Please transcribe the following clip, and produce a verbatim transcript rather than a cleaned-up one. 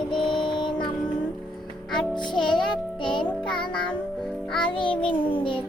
അക്ഷരത്തേൻ കണം അറിവിന്റെ.